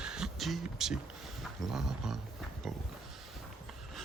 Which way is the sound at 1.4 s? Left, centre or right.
Centre.